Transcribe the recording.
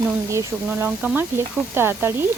নুন দিয়ে শুকনো লঙ্কা মাখলে খুব তাড়াতাড়ি।